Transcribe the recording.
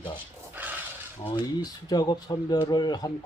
이 수작업 선별을 한.